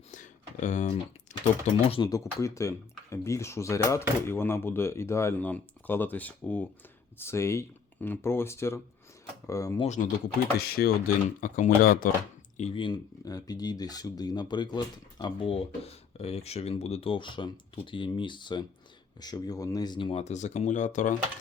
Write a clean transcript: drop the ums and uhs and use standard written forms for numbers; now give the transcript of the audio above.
Тобто можна докупити більшу зарядку, і вона буде ідеально вкладатись у цей простір. Можна докупити ще один акумулятор, і він підійде сюди, наприклад, або якщо він буде довше, тут є місце, щоб його не знімати з акумулятора.